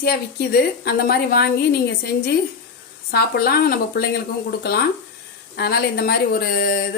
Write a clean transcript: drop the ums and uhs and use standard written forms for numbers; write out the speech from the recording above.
ஈஸியாக விற்கிது. அந்த மாதிரி வாங்கி நீங்கள் செஞ்சு சாப்பிட்லாம், நம்ம பிள்ளைங்களுக்கும் கொடுக்கலாம். அதனால் இந்த மாதிரி ஒரு இது.